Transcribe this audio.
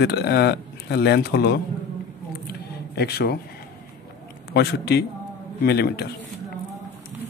Length হলো 165 millimetre.